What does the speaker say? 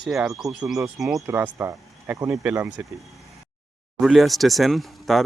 আর খুব সুন্দর স্মুথ রাস্তা এখনই পেলাম সেটি। পুরুলিয়া স্টেশন, তার।